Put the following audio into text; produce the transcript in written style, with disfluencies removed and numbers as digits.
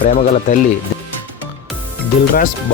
ప్రేమగల తల్లి దిల్రాస్.